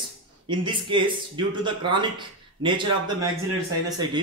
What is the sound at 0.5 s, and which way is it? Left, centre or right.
Speech, centre.